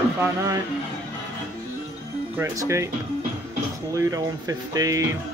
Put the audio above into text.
Fight Night, Great Escape, Cluedo 115.